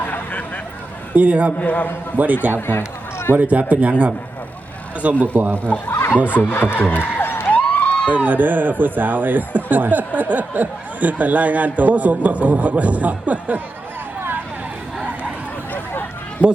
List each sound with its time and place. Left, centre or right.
0.0 s vehicle: left
1.1 s a man's voice: right
1.5 s speech: left
2.1 s speech: right
2.6 s speech: left
3.3 s speech: right
5.2 s speech: right
5.9 s snicker: left
6.3 s speech: left
6.9 s a sound: left
7.5 s a sound: left
8.1 s speech: right
16.4 s a man's voice: right